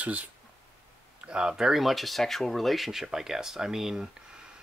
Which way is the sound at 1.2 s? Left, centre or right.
Centre.